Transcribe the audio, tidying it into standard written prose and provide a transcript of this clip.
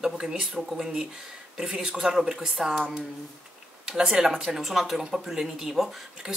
Dopo che mi strucco, quindi preferisco usarlo per questa la sera e la mattina ne uso un altro che è un po' più lenitivo, perché.